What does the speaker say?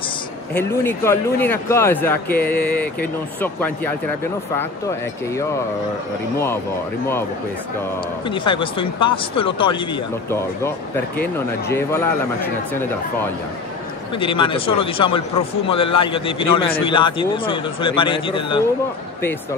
E l'unica cosa che non so quanti altri abbiano fatto è che io rimuovo questo. Quindi fai questo impasto e lo togli via? Lo tolgo perché non agevola la macinazione della foglia. Quindi rimane solo, diciamo, il profumo dell'aglio e dei pinoli sui lati, sulle pareti del profumo, pesto.